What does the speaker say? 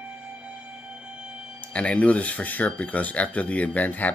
And I knew this for sure because after the event happened,